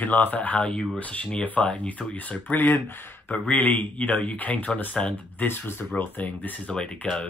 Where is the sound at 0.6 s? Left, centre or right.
Left.